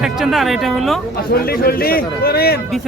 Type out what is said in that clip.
এক চান্দা, আর এটা হলো।